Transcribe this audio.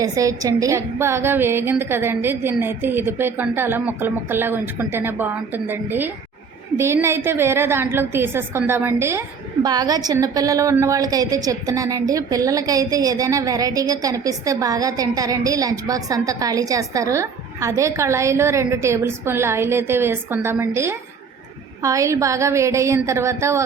చేసేయచ్చండి. Egg బాగా వేగింది కదండి. దీన్ని అయితే ఇదిపోయకుండా అలా ముక్కలు ముక్కల్లాగా ఉంచుకుంటేనే బాగుంటుందండి. దీన్ని అయితే వేరే దాంట్లోకి తీసేసుకుందామండి. బాగా చిన్నపిల్లలు ఉన్న వాళ్ళకైతే చెప్తున్నానండి, పిల్లలకైతే ఏదైనా వెరైటీగా కనిపిస్తే బాగా తింటారండి. లంచ్ బాక్స్ అంతా ఖాళీ చేస్తారు. అదే కళాయిలో 2 టేబుల్ స్పూన్ల ఆయిల్ అయితే వేసుకుందామండి. ఆయిల్ బాగా వేడయిన తర్వాత.